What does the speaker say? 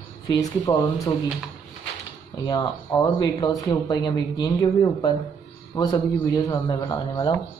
Face की problems होगी या और वेट लॉस के ऊपर या वेट गेन के भी ऊपर, वो सभी की वीडियोस मैं बनाने वाला हूँ।